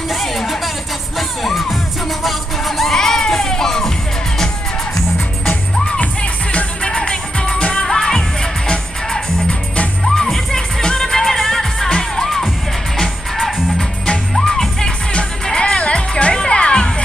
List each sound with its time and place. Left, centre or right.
0.1 s music: centre
6.5 s music: left
7.8 s music: centre
11.9 s music: centre
13.7 s music: centre